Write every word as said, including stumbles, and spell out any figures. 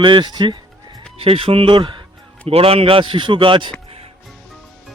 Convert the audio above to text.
চলে এসেছি সেই সুন্দর গড়ান গাছ, শিশু গাছ।